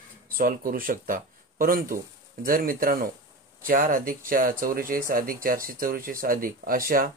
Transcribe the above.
Solve करू शकता. परंतु जर मित्रांनो 4 अधिक 4 44 अधिक 444 अधिक अशा.